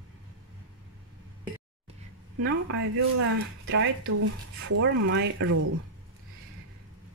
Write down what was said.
Now I will try to form my roll.